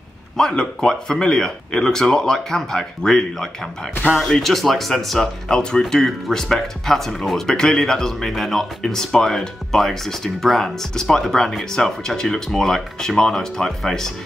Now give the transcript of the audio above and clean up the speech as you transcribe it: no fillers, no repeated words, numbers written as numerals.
Might look quite familiar. It looks a lot like Campag, really like Campag. Apparently, just like Sensah, Eltoo do respect patent laws, but clearly that doesn't mean they're not inspired by existing brands. Despite the branding itself, which actually looks more like Shimano's typeface